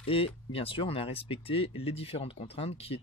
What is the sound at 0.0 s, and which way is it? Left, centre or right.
Speech, centre.